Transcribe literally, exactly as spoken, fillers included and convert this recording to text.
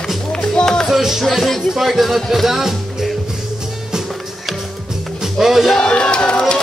Futur shredder du parc de Notre-Dame. Oh yeah!